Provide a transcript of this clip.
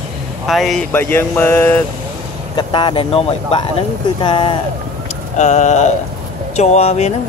ហើយបើយើងមើលកត្តាដែលនាំឲ្យបាក់ហ្នឹងគឺថាជ័រវាហ្នឹង។